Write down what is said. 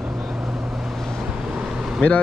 Mira.